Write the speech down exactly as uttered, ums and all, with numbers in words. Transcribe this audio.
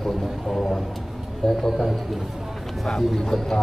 กลนครและก็ใกล้เคียง ที่มีศรัทธา